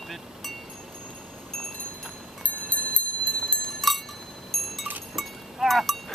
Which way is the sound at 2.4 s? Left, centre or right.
Left.